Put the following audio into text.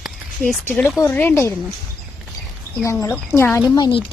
വേസ്റ്റുകൾ കുറേ ഉണ്ടായിരുന്നു. ഞാനും അനിയത്തി.